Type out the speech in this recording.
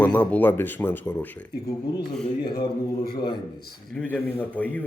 Вона була більш-менш хорошою. І кукуруза дає гарну урожайність. Людям і на паї.